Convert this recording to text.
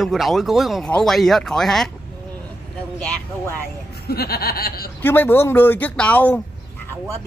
Từ đầu đến cuối con khỏi quay gì hết, khỏi hát. Đừng gạt ở hoài. Chứ mấy bữa con đưa chức đâu. Quá.